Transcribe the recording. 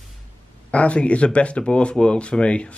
I think it's the best of both worlds for me.